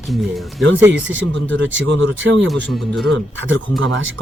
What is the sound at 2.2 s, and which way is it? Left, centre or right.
Speech, right.